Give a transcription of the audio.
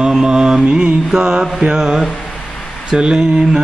मामी का प्यार चले न।